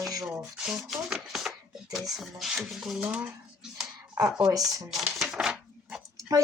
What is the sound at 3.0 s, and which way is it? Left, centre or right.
Speech, centre.